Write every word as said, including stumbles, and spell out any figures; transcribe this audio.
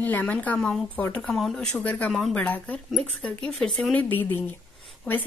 Lemon का amount, water का amount और शुगर का अमाउंट बढ़ाकर मिक्स करके फिर से उन्हें दे देंगे। वैसे।